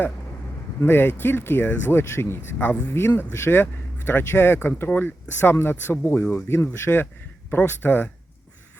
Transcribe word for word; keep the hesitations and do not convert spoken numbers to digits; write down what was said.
Не тільки злочинець, а він вже втрачає контроль сам над собою. Він вже просто.